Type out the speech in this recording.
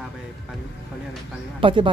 ไปเขาเรียกอะไรปฏิบัติ ปฏิบัติ